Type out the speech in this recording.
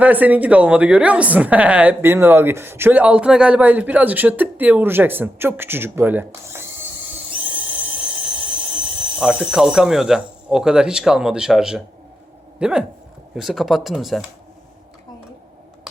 Seninki de olmadı, görüyor musun? Hep benimle dalga. Şöyle altına galiba Elif birazcık şöyle tık diye vuracaksın. Çok küçücük böyle. Artık kalkamıyor da. O kadar hiç kalmadı şarjı. Değil mi? Yoksa kapattın mı sen? Hayır.